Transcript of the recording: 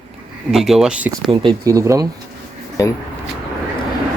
Gigawash 6.5 kg. Yan.